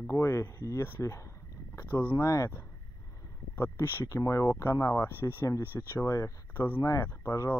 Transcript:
Гои, если кто знает, подписчики моего канала, все 70 человек, кто знает, пожалуйста.